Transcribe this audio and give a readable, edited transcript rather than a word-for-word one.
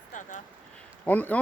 Stada. On.